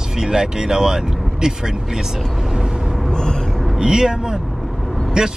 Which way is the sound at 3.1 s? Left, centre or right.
Left.